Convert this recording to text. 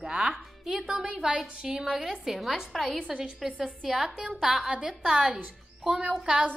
E também vai te emagrecer. Mas para isso a gente precisa se atentar a detalhes, como é o caso